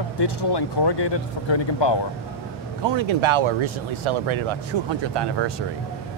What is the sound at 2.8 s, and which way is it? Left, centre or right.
Speech, right.